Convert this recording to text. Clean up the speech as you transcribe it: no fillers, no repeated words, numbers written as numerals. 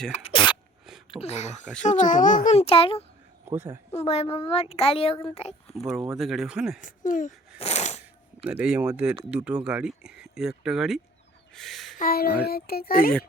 ও বাবা, কাশি হচ্ছে তোমার? চালু। কোথায়? বড় বাবার গাড়ি ওখানটায়। বড় বাবাদের গাড়ি ওখানে? আর এই আমাদের দুটো গাড়ি, এই একটা গাড়ি আর আর এই।